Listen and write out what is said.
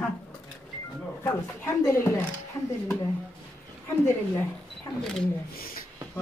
خلص الحمد لله الحمد لله الحمد لله الحمد لله.